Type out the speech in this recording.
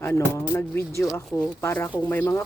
Nag-video ako para kung may mga